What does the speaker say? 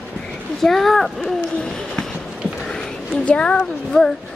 Я в